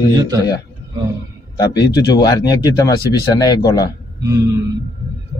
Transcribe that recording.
Juta? Iya. Oh. Tapi itu juga artinya kita masih bisa nego lah.